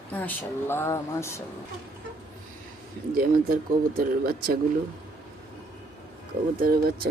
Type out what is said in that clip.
মাশাল্লাহ মাশাল্লাহ। যেমন তার কবুতরের বাচ্চাগুলো, কবুতরের বাচ্চা।